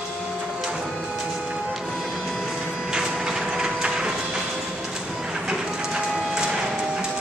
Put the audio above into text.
(no speech)